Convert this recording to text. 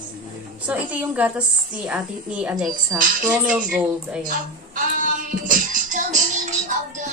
So, ito yung gatas ni Alexa. Promil Gold. Ayan. Tell the meaning of the